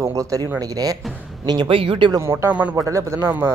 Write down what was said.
உங்களுக்கு தெரியும்னு நினைக்கிறேன். நீங்கள் போய் யூடியூப்பில் மொட்டாமான்னு போட்டாலே பார்த்தீங்கன்னா நம்ம.